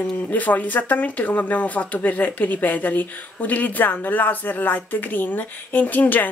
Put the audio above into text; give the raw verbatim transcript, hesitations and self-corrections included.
Le foglie esattamente come abbiamo fatto per, per i petali, utilizzando Laser Light Green e intingendo.